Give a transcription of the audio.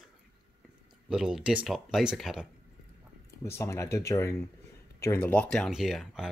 Little desktop laser cutter. It was something I did during the lockdown here.